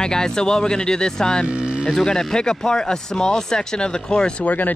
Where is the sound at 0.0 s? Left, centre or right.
Left.